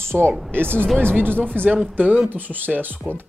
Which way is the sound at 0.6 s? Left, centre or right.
Right.